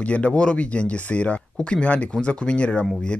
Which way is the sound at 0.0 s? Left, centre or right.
Left.